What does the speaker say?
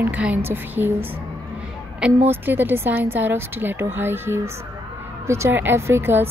Kinds of heels, and mostly the designs are of stiletto high heels, which are every girl's